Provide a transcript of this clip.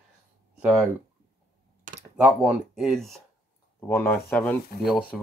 So that one is the 197 Dior.